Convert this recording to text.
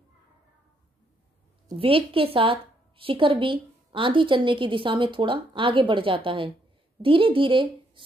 वेग के साथ शिखर भी आंधी चलने की दिशा में थोड़ा आगे बढ़ जाता है। धीरे धीरे।